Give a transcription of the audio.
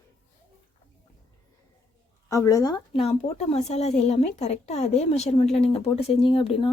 அவ்வளோதான். நான் போட்ட மசாலாஸ் எல்லாமே கரெக்டாக அதே மெஷர்மெண்ட்டில் நீங்கள் போட்டு செஞ்சீங்க அப்படின்னா.